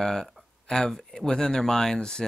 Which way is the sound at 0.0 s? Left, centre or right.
Centre.